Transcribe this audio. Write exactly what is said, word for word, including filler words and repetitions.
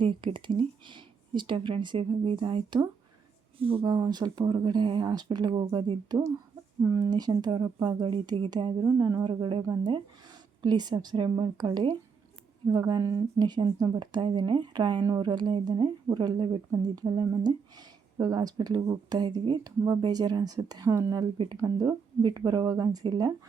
ಇಕ್ಕಿಡ್ತೀನಿ. ಇಷ್ಟೇ ಫ್ರೆಂಡ್ಸ್, ಇವಾಗ ಇದಾಯಿತು. ಇವಾಗ ಒಂದು ಸ್ವಲ್ಪ ಹೊರಗಡೆ ಹಾಸ್ಪಿಟ್ಲಿಗೆ ಹೋಗೋದಿತ್ತು. ನಿಶಾಂತ್ ಅವರಪ್ಪ ಗಾಡಿ ತೆಗಿತಾಯಿದ್ರು, ನಾನು ಹೊರಗಡೆ ಬಂದೆ. ಪ್ಲೀಸ್ ಸಬ್ಸ್ಕ್ರೈಬ್ ಮಾಡ್ಕೊಳ್ಳಿ. ಇವಾಗ ನಿಶಾಂತ್ನು ಬರ್ತಾಯಿದ್ದಾನೆ, ರಾಯನ್ ಊರಲ್ಲೇ ಇದ್ದಾನೆ, ಊರಲ್ಲೇ ಬಿಟ್ಟು ಬಂದಿದ್ವಲ್ಲ ಮೊನ್ನೆ. ಇವಾಗ ಹಾಸ್ಪಿಟ್ಲಿಗೆ ಹೋಗ್ತಾಯಿದ್ವಿ. ತುಂಬ ಬೇಜಾರು ಅನಿಸುತ್ತೆ ಅವನ್ನಲ್ಲಿ ಬಿಟ್ಟು ಬಂದು, ಬಿಟ್ಟು ಬರೋವಾಗ ಅನಿಸಿಲ್ಲ.